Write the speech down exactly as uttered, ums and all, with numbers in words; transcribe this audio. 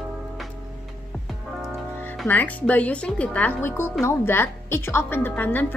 Next, by using t-test, we could know that each of independent